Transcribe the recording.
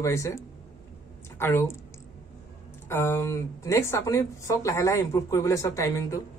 পাৰিছে। আৰু নেক্সট আপুনি চাওক, লাহে লাহে ইম্প্ৰুভ কৰিবলৈ চাওক টাইমিংটো।